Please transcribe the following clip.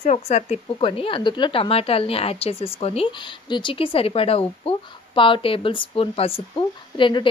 ఒకసారి తిప్పుకొని అందులో టమాటాలని యాడ్ చేసేసుకొని రుచికి సరిపడా ఉప్పు, పావు టేబుల్ స్పూన్ పసుపు, 2.